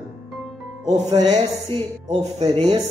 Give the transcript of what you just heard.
Oferece, ofereça.